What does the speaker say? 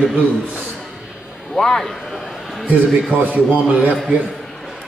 The blues? Why? Is it because your woman left you?